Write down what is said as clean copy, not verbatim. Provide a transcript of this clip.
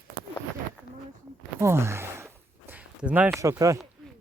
Ой. Ти знаєш, що краще?